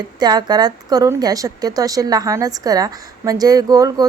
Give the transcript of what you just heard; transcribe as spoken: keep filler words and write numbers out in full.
त्या आकारात करून घ्या. शक्यतो असे लहानच करा, म्हणजे गोल गोल.